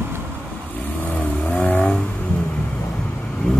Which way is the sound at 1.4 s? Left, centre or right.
Left.